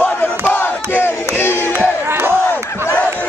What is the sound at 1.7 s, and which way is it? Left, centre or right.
Crowd, right.